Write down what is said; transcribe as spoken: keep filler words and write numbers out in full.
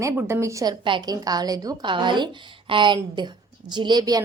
బుడ్డ mixture packing కాలేదు, కావాలి. అండ్ జిలేబీ.